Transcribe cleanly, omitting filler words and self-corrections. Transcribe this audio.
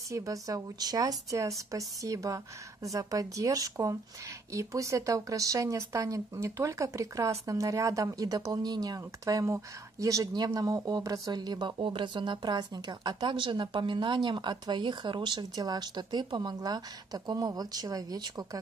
Спасибо за участие, спасибо за поддержку. И пусть это украшение станет не только прекрасным нарядом и дополнением к твоему ежедневному образу либо образу на празднике, а также напоминанием о твоих хороших делах, что ты помогла такому вот человечку, как